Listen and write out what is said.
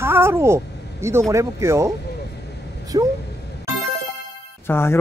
바로 이동을 해볼게요. 슝. 자,